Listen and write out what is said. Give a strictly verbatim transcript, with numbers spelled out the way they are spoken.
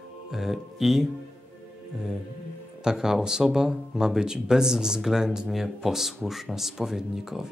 I taka osoba ma być bezwzględnie posłuszna spowiednikowi.